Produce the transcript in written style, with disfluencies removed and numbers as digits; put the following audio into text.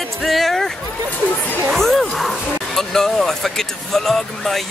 There. Woo. Oh no, I forget to vlog my